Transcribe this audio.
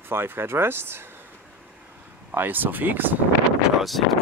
5 headrests, ISOFIX, child seat.